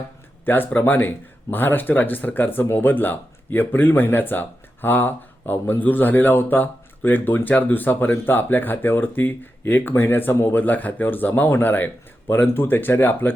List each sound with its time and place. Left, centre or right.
0.4 s speech: left